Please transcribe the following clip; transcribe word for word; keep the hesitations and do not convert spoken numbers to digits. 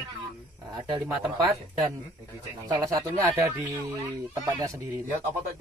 Nah, ada lima tempat dan salah satunya ada di tempatnya sendiri. Ya, apa tadi?